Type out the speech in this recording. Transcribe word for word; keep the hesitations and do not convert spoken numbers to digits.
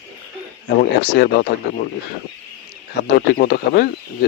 এবং এফসিআর ভালো থাকবে মুরগির। খাদ্য ঠিক মতো খাবে। যে।